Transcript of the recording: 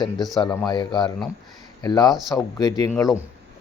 Cent സ്ഥലമായ കാരണം എല്ലാ സൗകര്യങ്ങളും.